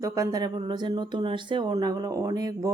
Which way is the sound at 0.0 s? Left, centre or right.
Centre.